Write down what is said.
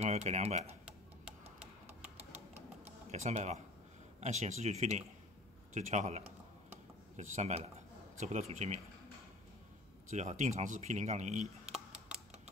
要改200，改300吧，按显示就确定，这调好了，这是300了。这回到主界面，这叫好定常是 P0-01。